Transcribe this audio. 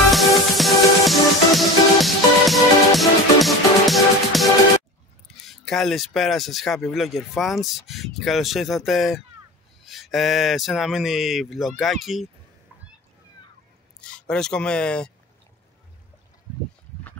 Καλησπέρα σας Happy Vlogger fans και καλώς ήρθατε σε ένα mini vlogάκι. Βρίσκομαι